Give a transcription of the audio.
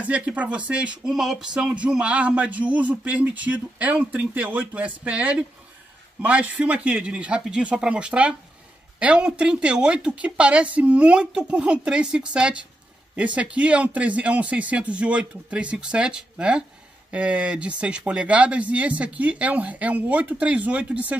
Trazer aqui para vocês uma opção de uma arma de uso permitido. É um 38 SPL, mas filma aqui, Diniz, rapidinho só para mostrar. É um 38 que parece muito com um 357. Esse aqui é um 608 357, né? De 6 polegadas, e esse aqui é um 838 de 6